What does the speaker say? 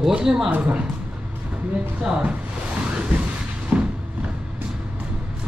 50万あるから。めっちゃある。